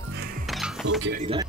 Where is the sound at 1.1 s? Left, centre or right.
Centre.